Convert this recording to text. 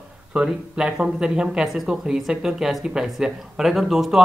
Sorry platform के ज़रिए हम कैसे इसको खरीद सकते हैं और क्या इसकी प्राइस है। और अगर दोस्तों।